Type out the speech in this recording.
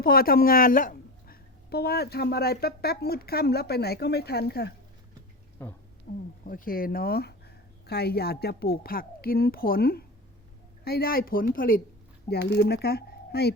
พอทำงานแล้ว เพราะว่าทำอะไรแป๊บๆมืดค่ำแล้วไปไหนก็ไม่ทันค่ะ อ้าว โอเคเนาะใครอยากจะปลูกผักกินผล ให้ได้ผลผลิต อย่าลืมนะคะ ให้